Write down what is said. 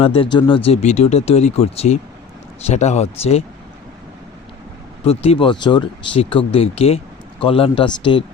আপনাদের জন্য যে ভিডিওটা তৈরি করছি সেটা হচ্ছে প্রতি বছর শিক্ষকদেরকে কল্যাণ ট্রাস্টের।